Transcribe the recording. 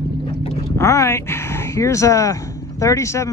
All right, here's a 37